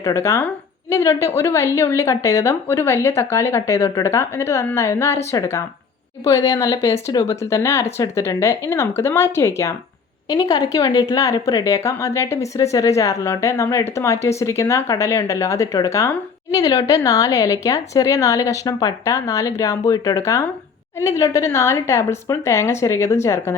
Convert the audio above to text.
ഇട്ട് കൊടുക്കാം. ഇനി ഇതിലോട്ട് ഒരു വലിയ ഉള്ളി കട്ട് ചെയ്തതും ഒരു വലിയ തക്കാളി കട്ട് ചെയ്ത് ഇട്ട് കൊടുക്കാം. എന്നിട്ട് നന്നായി ഒന്ന് അരച്ചെടുക്കാം. ഇപ്പോൾ ഇത് നല്ല പേസ്റ്റ് രൂപത്തിൽ തന്നെ അരച്ചെടുത്തിട്ടുണ്ട്. ഇനി നമുക്കിത് മാറ്റി വയ്ക്കാം. ഇനി കറിക്ക് വേണ്ടിയിട്ടുള്ള അരപ്പ് റെഡിയാക്കാം. അതിനായിട്ട് മിക്സിയുടെ ചെറിയ ജാറിലോട്ട് നമ്മൾ എടുത്ത് മാറ്റി വെച്ചിരിക്കുന്ന കടലയുണ്ടല്ലോ, അതിട്ട് കൊടുക്കാം. ഇനി ഇതിലോട്ട് 4 ഏലക്ക, ചെറിയ 4 കഷ്ണം പട്ട, 4 ഗ്രാമ്പു ഇട്ട് കൊടുക്കാം. ഇനി ഇതിലോട്ടൊരു 4 ടേബിൾ സ്പൂൺ തേങ്ങ ചിരകിയതും ചേർക്കുന്നുണ്ട്.